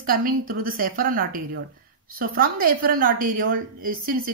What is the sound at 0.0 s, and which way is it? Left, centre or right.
Speech, right.